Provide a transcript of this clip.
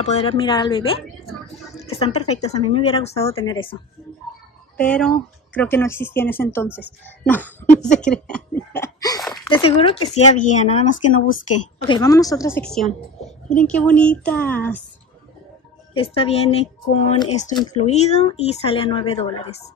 Poder mirar al bebé, que están perfectas. A mí me hubiera gustado tener eso, pero creo que no existía en ese entonces. No, no se crean. De seguro que sí había, nada más que no busqué. Ok, vámonos a otra sección. Miren qué bonitas. Esta viene con esto incluido y sale a $9.